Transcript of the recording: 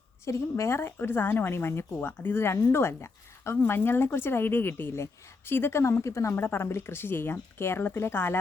ശരിക്കും വേറെ ഒരു സാധനമാണ് ഈ മഞ്ഞക്കൂവ. അത് ഇത് രണ്ടുമല്ല. അപ്പം മഞ്ഞളിനെക്കുറിച്ചൊരു ഐഡിയ കിട്ടിയില്ലേ? പക്ഷേ ഇതൊക്കെ നമുക്കിപ്പോൾ നമ്മുടെ പറമ്പിൽ കൃഷി ചെയ്യാം. കേരളത്തിലെ.